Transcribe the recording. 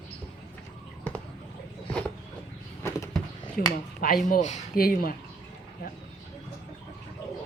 ယူႇမႃး ပႃယူႇမေႃႈ ယေးယူႇမႃး။